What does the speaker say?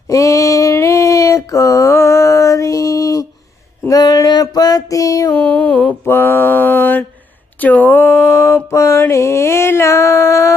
એણે કરી ગણપતિ ઉપર ચોપડેલા.